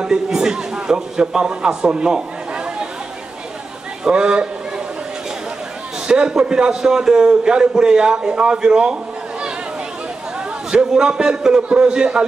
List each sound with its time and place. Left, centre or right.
0.0 s a man's voice: centre
4.0 s a sound: centre
6.0 s a man's voice: centre
10.7 s a man's voice: centre